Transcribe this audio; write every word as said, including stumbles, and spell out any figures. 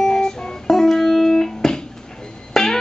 (no speech)